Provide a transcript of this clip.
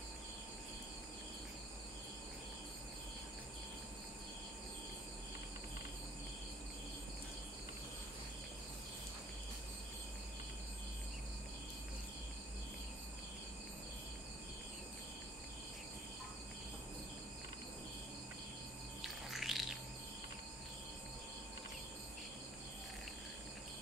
(no speech)